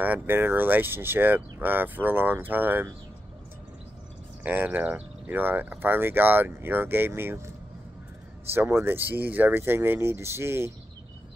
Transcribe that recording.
I hadn't been in a relationship for a long time. And, you know, I finally, God, you know, gave me someone that sees everything they need to see.